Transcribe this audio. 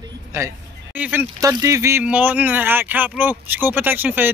Right. Even Dundee v Morton at Capital. Score prediction for